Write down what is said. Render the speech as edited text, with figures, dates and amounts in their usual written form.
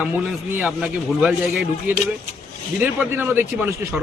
Ambulance নিয়ে আপনাকে ভুলভাল জায়গায় ঢুকিয়ে দেবে। দিনের পর দিন আমরা দেখছি মানুষকে।